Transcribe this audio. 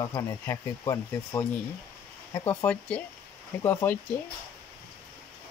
ခီန့ၣ် ဟဲဃ့ကွၢ်နသု phone ညံ ဟဲကွၢ် phone ကဲ, ဟဲကွၢ် phone ကဲ.